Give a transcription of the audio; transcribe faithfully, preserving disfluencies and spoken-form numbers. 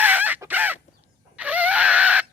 (no speech)